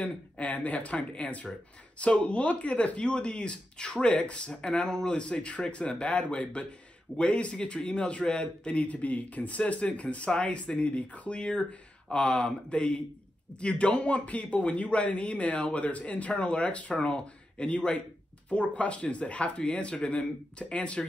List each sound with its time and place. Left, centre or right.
0.0 s speech: left